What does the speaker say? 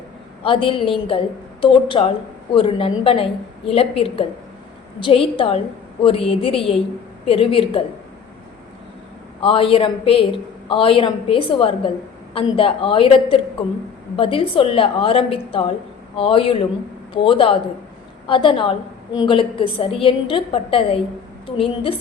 அதில் நீங்கள் தோற்றால் ஒரு நண்பனை இழப்பீர்கள். ஜெயித்தால் ஒரு எதிரியைப் பெறுவீர்கள். ஆயிரம் பேர் ஆயிரம் பேசுவார்கள். அந்த ஆயிரத்திற்கும் பதில் சொல்ல ஆரம்பித்தால் ஆயுளும் போதாது. அதனால் உங்களுக்கு சரியென்று பட்டதை துணிந்து.